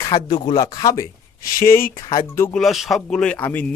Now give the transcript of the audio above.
খাদ্যগুলা খাবে সেই খাদ্যগুলো সবগুলোই আমি।